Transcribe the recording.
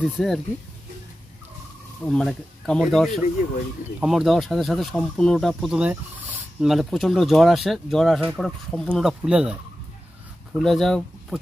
দিছে আর কি, মানে কামড় দেওয়ার সাথে সাথে সম্পূর্ণটা প্রথমে মানে প্রচণ্ড জ্বর আসে, জ্বর আসার পরে সম্পূর্ণটা ফুলে যায়, ফুলে যাওয়া।